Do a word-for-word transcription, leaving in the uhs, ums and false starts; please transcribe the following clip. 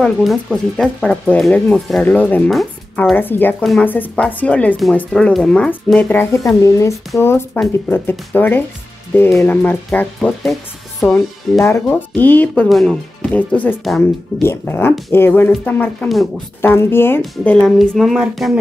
Algunas cositas para poderles mostrar lo demás. Ahora sí, ya con más espacio les muestro lo demás. Me traje también estos pantiprotectores de la marca Kotex, son largos y pues bueno, estos están bien, ¿verdad? Eh, bueno, esta marca me gusta. También de la misma marca me